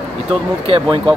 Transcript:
E todo mundo que é bom em qualquer